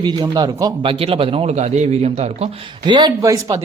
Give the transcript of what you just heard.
வீரியம் தான் இருக்கும். பக்கெட்டில் பார்த்தீங்கன்னா உங்களுக்கு அதே வீரியம் தான் இருக்கும். Rate wise.